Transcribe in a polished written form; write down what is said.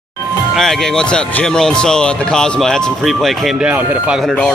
All right, gang, what's up? Jim rolling solo at the Cosmo. I had some free play, came down, hit a $500